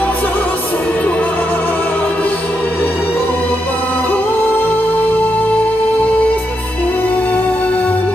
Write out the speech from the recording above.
Sans toi.